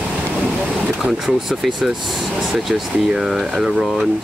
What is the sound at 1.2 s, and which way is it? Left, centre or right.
Speech, centre.